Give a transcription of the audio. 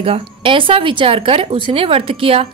ऐसा विचार कर उसने व्रत किया।